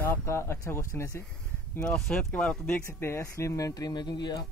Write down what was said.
आपका अच्छा क्वेश्चन है इसे। आप सेहत के बारे में तो देख सकते हैं slim and trim है, क्योंकि।